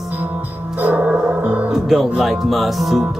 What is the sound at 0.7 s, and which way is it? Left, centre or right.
Gong, right.